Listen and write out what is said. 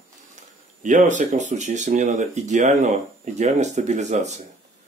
Я, во всяком случае, если мне надо идеальной стабилизации,